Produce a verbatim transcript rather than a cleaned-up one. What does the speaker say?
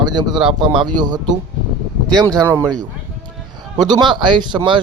આવેદનપત્ર આપવામાં આવ્યું હતું તેમ જાણવા મળ્યું. વધુમાં આહિર સમાજ.